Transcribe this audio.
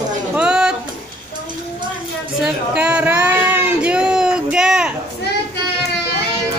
Put. Sekarang juga. Sekarang.